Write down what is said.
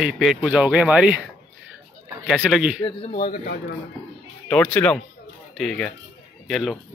पेट पूजा हो गई हमारी। कैसी लगी? टॉर्च चलाऊँ? ठीक है, ये लो।